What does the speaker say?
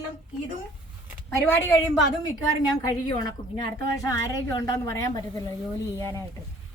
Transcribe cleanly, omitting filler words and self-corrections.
ഇതും പരിപാടി കഴിയുമ്പോൾ അതും മിക്കവാറും ഞാൻ കഴുകി ഉണക്കും. പിന്നെ അടുത്ത വർഷം ആരോഗ്യം ഉണ്ടോയെന്ന് പറയാൻ പറ്റത്തില്ല ജോലി ചെയ്യാനായിട്ട്.